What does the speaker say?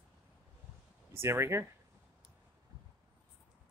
You see that right here?